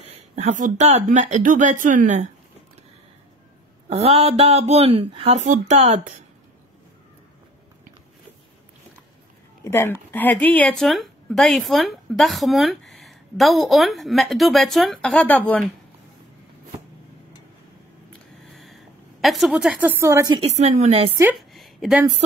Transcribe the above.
حرف الضاد مأدبة، غضب حرف الضاد. إذن هدية، ضيف، ضخم، ضوء، مأدبة، غضب. أكتب تحت الصورة الاسم المناسب. إذن.